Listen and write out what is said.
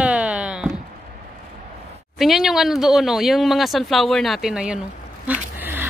Tingnan yung ano doon, oh, yung mga sunflower natin na yun, oh.